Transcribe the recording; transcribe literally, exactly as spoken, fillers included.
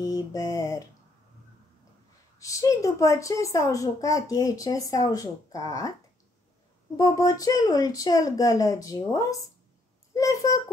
Liber. Și după ce s-au jucat ei ce s-au jucat, bobocelul cel gălăgios le făcu.